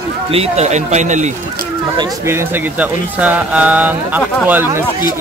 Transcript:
Later and finally, maka-experience na kita unsa ang actual nga ski.